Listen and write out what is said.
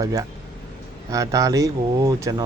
ဗျ။ဒါလေးကိုကျွန်တေ